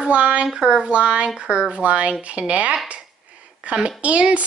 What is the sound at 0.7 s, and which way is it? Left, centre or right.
A woman's voice, centre.